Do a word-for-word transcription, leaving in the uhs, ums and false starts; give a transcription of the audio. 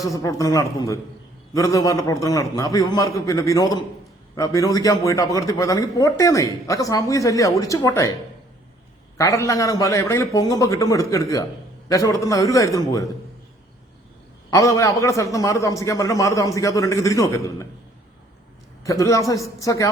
പ്രവർത്തനങ്ങൾ നടത്തുന്നത്, ദുരന്ത നിവാരണ പ്രവർത്തനങ്ങൾ നടത്തുന്നത്. അപ്പൊ ഇവന്മാർക്ക് പിന്നെ വിനോദം ആ, വിനോദിക്കാൻ പോയിട്ട് അപകടത്തിൽ പോയതാണെങ്കിൽ പോട്ടേന്നേ, അതൊക്കെ സാമൂഹ്യ ശല്യ, ഒലിച്ചു പോട്ടെ. കടലിലെങ്ങാനും പല എവിടെയെങ്കിലും പൊങ്ങുമ്പോൾ കിട്ടുമ്പോൾ എടുക്കുക എടുക്കുക രക്ഷപ്പെടുത്തുന്ന ഒരു കാര്യത്തിനും പോകരുത്. അതുപോലെ അപകട സ്ഥലത്ത് മാറി താമസിക്കാൻ പറഞ്ഞാൽ മാറി താമസിക്കാത്തവരുണ്ടെങ്കിൽ തിരിഞ്ഞു നോക്കരുത്. പിന്നെ ദുരിതാശ്വാസ.